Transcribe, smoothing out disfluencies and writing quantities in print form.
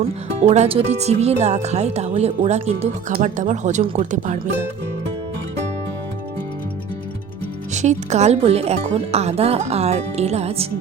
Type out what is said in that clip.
ওরা যদি চিবিয়ে না খায় তাহলে ওরা কিন্তু খাবার দাবার হজম করতে পারবে না। শীতকাল বলে এখন আদা আর এলাচ।